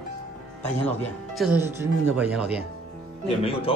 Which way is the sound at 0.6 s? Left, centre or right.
Centre.